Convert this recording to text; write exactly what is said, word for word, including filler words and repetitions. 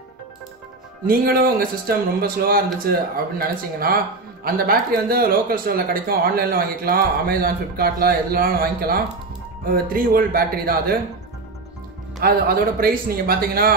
நீங்களும் உங்கள் சிஸ்டம் ரொம்ப ஸ்லோவாக இருந்துச்சு அப்படின்னு நினச்சிங்கன்னா அந்த பேட்டரி வந்து லோக்கல் ஸ்டோரில் கிடைக்கும், ஆன்லைனில் வாங்கிக்கலாம், அமேசான், ஃப்ளிப்கார்ட்டில் எதுலாலும் வாங்கிக்கலாம். Three volt battery தான் அது. அது அதோட ப்ரைஸ் நீங்கள் பார்த்தீங்கன்னா.